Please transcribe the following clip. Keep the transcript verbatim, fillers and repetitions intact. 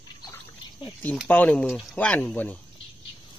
ตีนเป้าในมือว่านบ่นี่